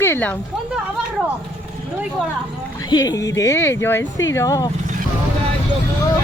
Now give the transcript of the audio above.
এলাম। এই রে জয়শ্রী র।